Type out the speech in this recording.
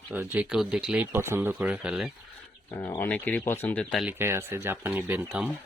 যে কেউ দেখলেই পছন্দ করে ফেলে। অনেকেরই পছন্দের তালিকায় আছে জাপানি বেন্থাম।